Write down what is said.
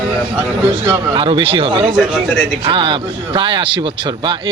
আরো বেশি হবে, প্রায় 80 বছর বা।